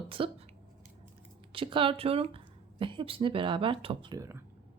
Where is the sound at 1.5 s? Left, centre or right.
Right.